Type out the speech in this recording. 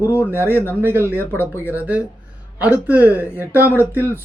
குரு நிறைய நன்மைகள் ஏற்பட போகிறது. அடுத்து 8ஆம் இடத்தில்.